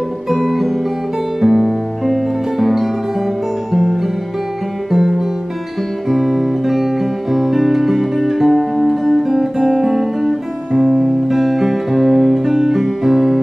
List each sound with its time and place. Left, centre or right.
1.4 s music: centre
3.7 s music: centre
6.0 s guitar: centre
8.3 s music: centre
9.2 s music: centre
10.8 s music: right
11.2 s music: centre